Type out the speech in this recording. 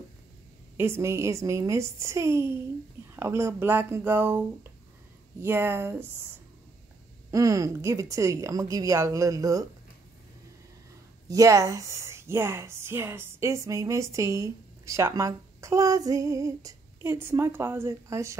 It's me, Miss T. A little black and gold. Yes. Give it to you. I'm going to give y'all a little look. Yes, yes, yes. It's me, Miss T. Shop my closet. It's my closet. I shop.